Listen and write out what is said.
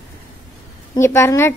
இங்கே பாருங்கள்.